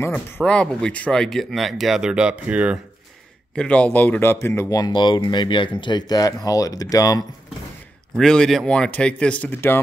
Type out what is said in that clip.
I'm gonna probably try getting that gathered up here. Get it all loaded up into one load, and maybe I can take that and haul it to the dump. Really didn't want to take this to the dump.